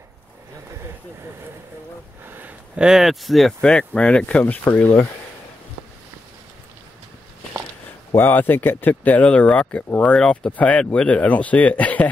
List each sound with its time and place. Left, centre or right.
2.7 s speech: centre
3.0 s speech: centre
3.6 s speech: centre
8.2 s speech: left